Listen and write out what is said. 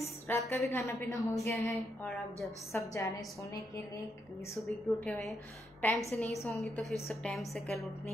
रात का भी खाना पीना हो गया है और अब जब सब जा रहे हैं सोने के लिए, क्योंकि सुबह के उठे हुए हैं, टाइम से नहीं सोऊंगी तो फिर सब टाइम से कल उठ नहीं।